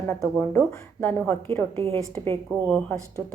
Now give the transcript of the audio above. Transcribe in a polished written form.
ತಗೊಂಡು ನಾನು ಅಕ್ಕಿ ರೊಟ್ಟಿ ಎಷ್ಟು ಬೇಕು ಅಷ್ಟು.